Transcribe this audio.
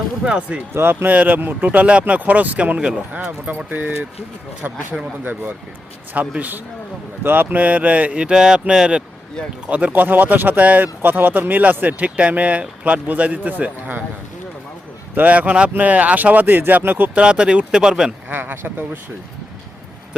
আছে। তো আপনার টোটালে আপনার খরচ কেমন গেল? হ্যাঁ, মোটামুটি 26-এর মতন যাবো আর কি। 26। তো আপনার এটা আপনার ওদের কথাবার্তার সাথে কথাবার্তার মিল আছে, ঠিক টাইমে ফ্ল্যাট বোঝাই দিতেছে? হ্যাঁ। তো এখন আপনি আশাবাদী যে আপনি খুব তাড়াতাড়ি উঠতে পারবেন? হ্যাঁ, আশা তো অবশ্যই।